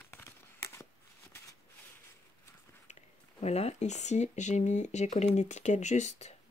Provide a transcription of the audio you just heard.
Voilà, ici j'ai collé une étiquette juste.